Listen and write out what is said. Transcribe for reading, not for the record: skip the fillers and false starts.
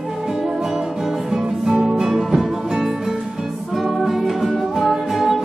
Soy.